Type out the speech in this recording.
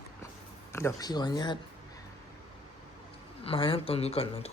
เดี๋ยวพี่ขออนุญาต มานั่งตรงนี้ก่อนนะทุก